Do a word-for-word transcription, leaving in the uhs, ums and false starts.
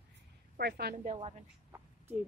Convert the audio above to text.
Where I found the eleven. Dude.